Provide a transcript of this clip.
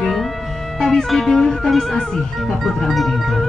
Tawis dedeuh tawis asih ka putra anu enggal.